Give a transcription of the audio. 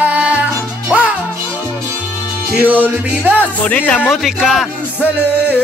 Y olvidaste. Bonita música.